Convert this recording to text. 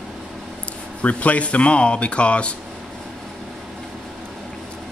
Replace them all because